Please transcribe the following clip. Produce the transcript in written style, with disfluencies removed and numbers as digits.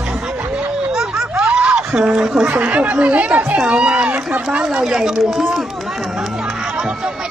ค่ะขอเสียงปรบมือให้กับสาวงามนะคะ บ้านเราใหญ่หมู่ที่ 10 นะคะ ครับ